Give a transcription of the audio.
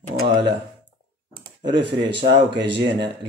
Voilà، refresh، هاوكا جينا.